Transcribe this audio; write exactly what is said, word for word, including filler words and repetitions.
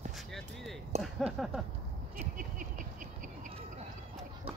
Yeah, three days.